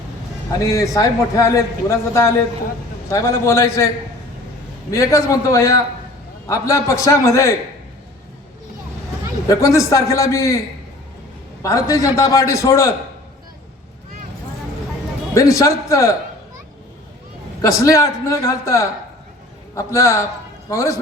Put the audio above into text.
आणि साहेब मोठे आलेत, उल्हासदादा आलेत, साहेबाला बोलायचंय. मी एकच म्हणतो भैया, आपल्या पक्षामध्ये 29 तारखेला मी भारतीय जनता पार्टी सोडत बिनशर्त कसले आट न घालता आपल्या काँग्रेस.